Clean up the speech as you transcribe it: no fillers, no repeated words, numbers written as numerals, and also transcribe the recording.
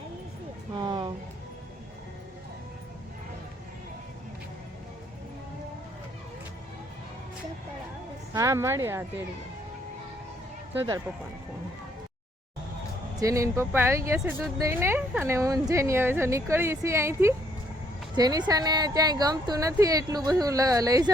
હા. હા, મળી. આ તેડી જો તાર પપ્પાનો ફોન. જેની પપ્પા આવી ગયા છે દૂધ દઈને અને હું ને જેની હવે જો નીકળીએ છીએ અહીંથી. જેનિશાને ક્યાંય ગમતું નથી એટલું બધું લઈ.